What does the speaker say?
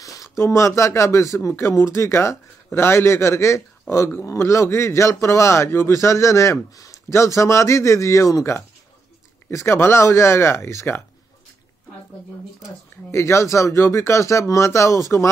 तो माता का मूर्ति का राय लेकर के और मतलब कि जल प्रवाह जो विसर्जन है, जल समाधि दे दीजिए उनका, इसका भला हो जाएगा। इसका आपका जो भी कष्ट है, ये जल सब जो भी कष्ट है माता उसको।